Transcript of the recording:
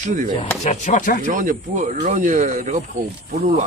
吃的吃吧吃，让你这个炮不能乱。